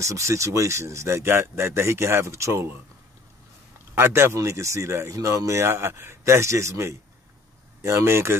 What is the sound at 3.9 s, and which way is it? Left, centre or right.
Speech, right.